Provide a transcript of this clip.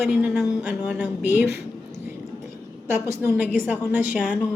Kanina ng beef. Tapos nung nagisa ko na siya, nung